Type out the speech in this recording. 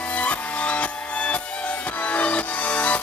(no speech)